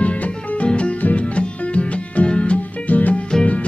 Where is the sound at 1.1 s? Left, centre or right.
Left.